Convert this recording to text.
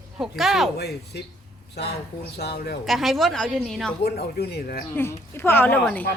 69 ไว้10 20คูณ20แล้ว ก็ให้วนเอาอยู่นี่เนาะ ก็วนเอาอยู่นี่แหละ อีพ่อเอาแล้วบ่นี่